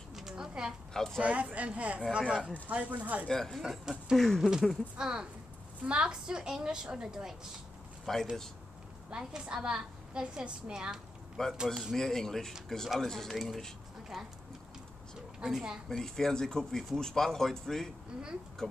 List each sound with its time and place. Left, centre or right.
0.1 s a sound: centre
0.9 s speech: centre
1.2 s speech: right
3.3 s speech: centre
3.8 s a woman's voice: centre
8.0 s speech: centre
9.2 s a woman's voice: centre
11.9 s speech: centre
15.4 s a woman's voice: centre
16.0 s speech: centre